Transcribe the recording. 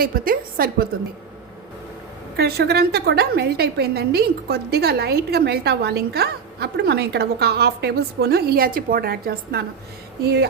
అయిపోతే సరిపోతుంది. ఇక్కడ షుగర్ అంతా కూడా మెల్ట్ అయిపోయిందండి. ఇంక కొద్దిగా లైట్గా మెల్ట్ అవ్వాలి ఇంకా. అప్పుడు మనం ఇక్కడ ఒక half table spoon elaichi powder add చేస్తున్నాను. ఈ